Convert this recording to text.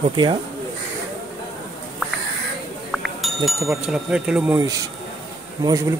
পটিয়া দেখতে পাচ্ছেন আপনারা, এটা হলো মহিষ। মহিষগুলি।